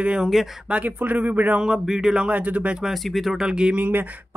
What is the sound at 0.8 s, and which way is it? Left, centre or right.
Speech, right.